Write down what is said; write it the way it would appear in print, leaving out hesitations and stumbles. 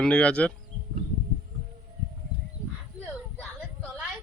ভেন্ডি গাছের।